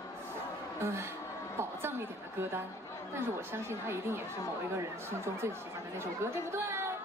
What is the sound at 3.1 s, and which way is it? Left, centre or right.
Speech, right.